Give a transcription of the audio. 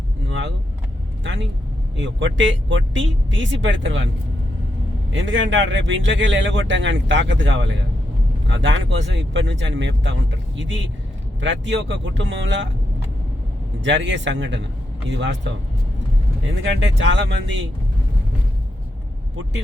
నువ్వు ఆగు అని ఇక కొట్టి కొట్టి తీసి పెడతారు వానికి. ఎందుకంటే ఆడు రేపు ఇంట్లోకి వెళ్ళి ఎలగొట్టాం కానీ తాకతు కావాలి కదా, దానికోసం ఇప్పటి నుంచి ఆయన మేపుతూ ఉంటారు. ఇది ప్రతి ఒక్క కుటుంబంలో జరిగే సంఘటన, ఇది వాస్తవం. ఎందుకంటే చాలామంది పుట్టిన